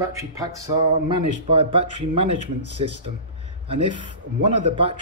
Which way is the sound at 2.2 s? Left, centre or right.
Right.